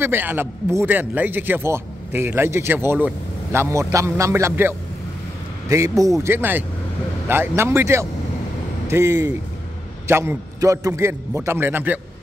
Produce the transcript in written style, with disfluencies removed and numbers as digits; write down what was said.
Với mẹ là bù tiền lấy chiếc xe Ford thì lấy chiếc xe Ford luôn là 155 triệu. Thì bù chiếc này đấy 50 triệu thì chồng cho Trung Kiên 105 triệu.